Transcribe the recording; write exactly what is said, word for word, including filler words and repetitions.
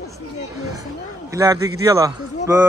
İleride gidiyorlar. Böyle.